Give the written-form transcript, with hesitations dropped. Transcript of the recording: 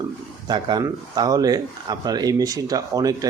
তাকান, তাহলে আপনার এই মেশিনটা অনেকটা।